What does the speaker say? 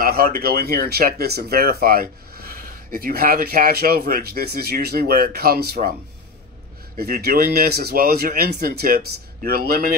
Not hard to go in here and check this and verify. If you have a cash overage, this is usually where it comes from. If you're doing this as well as your InstanTips, you're eliminating.